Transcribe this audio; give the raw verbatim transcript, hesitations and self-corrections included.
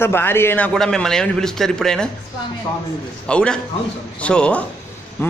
భార్య అయినా కూడా మిమ్మల్ని ఏమని పిలుస్తారు ఇప్పుడైనా? అవునా? సో.